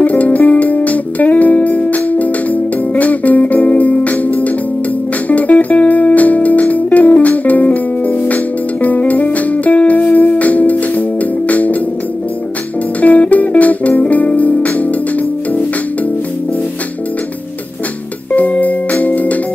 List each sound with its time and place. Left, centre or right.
0.0 s music: left
13.0 s music: left
18.3 s music: left